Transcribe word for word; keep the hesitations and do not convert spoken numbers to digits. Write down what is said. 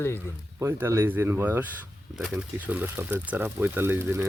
দিন। পঁয়তাল্লিশ দিন বয়স। দেখেন কি সুন্দর সতেজ চারা, পঁয়তাল্লিশ দিনে।